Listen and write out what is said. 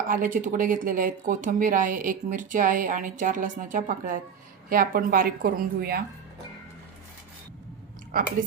आल्याचे तुकडे घेतलेले आहेत, कोथिंबीर आहे, एक मिरची आहे आणि 4 लसणाच्या पाकळ्या आहेत. हे आपण बारीक करून घेऊया. आपली.